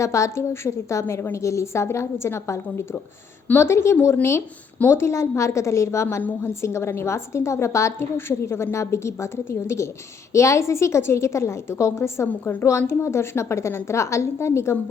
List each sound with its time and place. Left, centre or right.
0.0 s a woman's voice: left